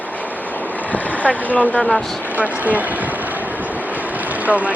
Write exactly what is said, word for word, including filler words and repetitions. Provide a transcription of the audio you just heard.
Tak wygląda nasz właśnie domek.